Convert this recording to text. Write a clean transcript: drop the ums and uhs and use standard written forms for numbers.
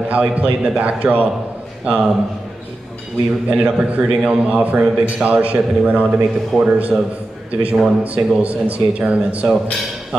How he played in the backdraw. We ended up recruiting him, offering him a big scholarship, and he went on to make the quarters of Division I singles NCAA tournament. So.